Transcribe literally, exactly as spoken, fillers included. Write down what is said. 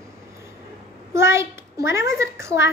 Like when I was at class.